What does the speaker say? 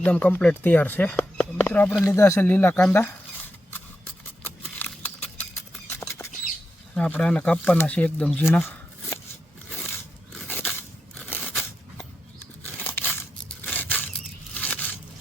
એકદમ કમ્પ્લીટ તૈયાર છે. તો મિત્રો, આપણે લીધા છે લીલા કાંદા. આપણે આને કાપવાના છે એકદમ ઝીણા.